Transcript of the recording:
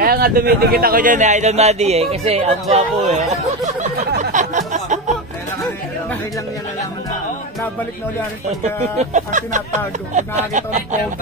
Kaya nga dumidikit ako dyan eh, Idol Madi eh, kasi ang gwapo eh. Okay lang yan nalaman na. Nabalik na ulit aking pagka ang tinatago. Pag nakakita ko ng pogi.